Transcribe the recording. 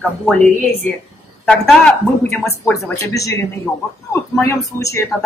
Боли, рези, тогда мы будем использовать обезжиренный йогурт. Ну, вот в моем случае это